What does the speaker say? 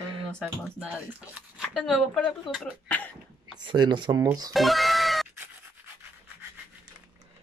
No sabemos nada de esto. Es nuevo para nosotros. Sí, no somos.